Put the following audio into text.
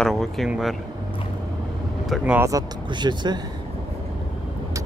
Караокең бар. Так, мынау Азаттық көшесі.